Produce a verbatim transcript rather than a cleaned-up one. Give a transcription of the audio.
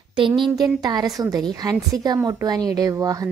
തെന്നിന്ത്യൻ താരസുന്ദരി ഹൻസിക മോട്വാനിയുടെ വിവാഹം.